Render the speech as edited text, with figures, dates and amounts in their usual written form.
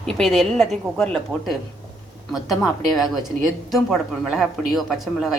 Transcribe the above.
இப்போ இதை எல்லாத்தையும் குக்கரில் போட்டு மொத்தமாக அப்படியே வேக வச்சுன்னு எதுவும் போட மிளகாய் பொடியோ பச்சை மிளகாய்.